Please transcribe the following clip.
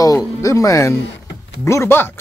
So this man blew the box.